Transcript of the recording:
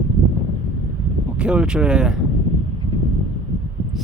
겨울철에.